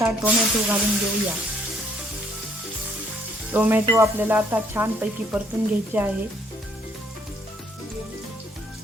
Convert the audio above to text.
आता टोमॅटो घालून घेऊया. टोमॅटो आपल्याला आता छानपैकी परतून घ्यायचे आहे.